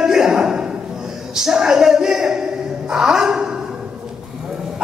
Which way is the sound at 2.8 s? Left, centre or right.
Centre.